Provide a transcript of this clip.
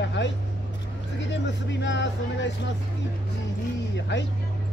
はい。次で結びます。お願いします。1、2、はい。